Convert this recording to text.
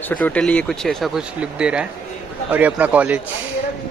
So totally ये कुछ ऐसा कुछ लुक दे रहा है। और ये अपना कॉलेज।